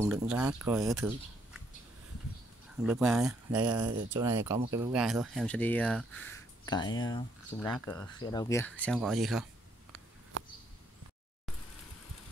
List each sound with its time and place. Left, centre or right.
0.0 s speech: centre
2.8 s speech: centre